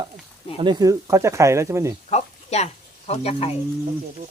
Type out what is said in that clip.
อันนี้คือเขาจะไข่แล้วใช่ไหมนี่ เขาจะไข่ อืม